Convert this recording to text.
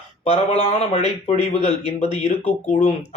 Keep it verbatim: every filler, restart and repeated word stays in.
பரவலான மழைப்பொழிவுகள் என்பது இருக்கக்கூடும்.